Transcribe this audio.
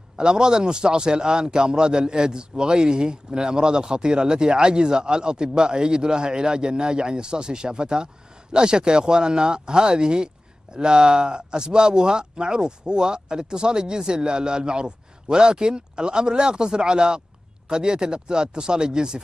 الأمراض المستعصية الآن كأمراض الإيدز وغيره من الأمراض الخطيرة التي عجز الأطباء يجدوا لها علاجا ناجعا يستأصل شافتها، لا شك يا إخوان أن هذه لا أسبابها معروف، هو الاتصال الجنسي المعروف، ولكن الأمر لا يقتصر على قضية الاتصال الجنسي.